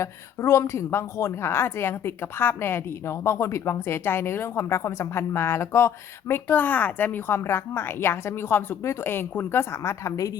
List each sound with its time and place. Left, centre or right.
0.0 s a woman's voice: left